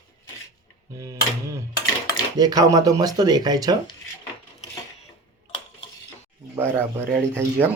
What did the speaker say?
દેખાવમાં તો મસ્ત દેખાય છે. બરાબર રેડી થઈ ગયું એમ.